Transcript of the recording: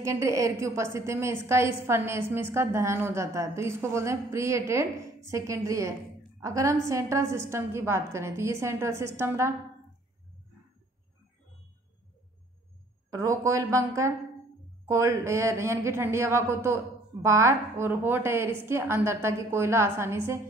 Secondary air की उपस्थिति में इसका इस फर्नेस में इसका दहन हो जाता है, तो इसको बोलते हैं preheated secondary air. अगर हम सेंट्रल सिस्टम की बात करें तो ये सेंट्रल सिस्टम रहा, raw coal bunker, cold air यानी कि ठंडी हवा को तो बाहर और हॉट एयर इसके अंदर, ताकि कोयला आसानी से।